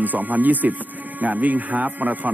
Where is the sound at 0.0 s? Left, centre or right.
Right.